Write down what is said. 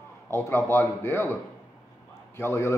ao trabalho dela, que ela ia